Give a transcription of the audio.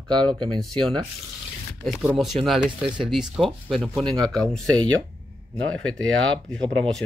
Acá lo que menciona es promocional, este es el disco. Bueno, ponen acá un sello, ¿no? FTA, disco promocional.